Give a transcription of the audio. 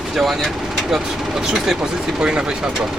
Działanie i od szóstej pozycji powinno wejść na zwrotkę.